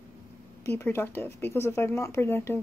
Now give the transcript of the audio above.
be productive, because if I'm not productive,